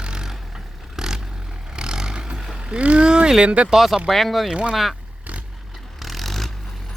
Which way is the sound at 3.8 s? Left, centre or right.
Centre.